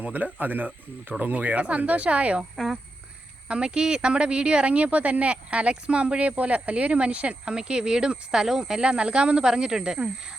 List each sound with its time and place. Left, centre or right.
0.0 s speech: right
3.5 s speech: centre